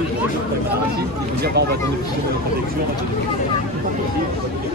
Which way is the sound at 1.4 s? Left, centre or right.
Right.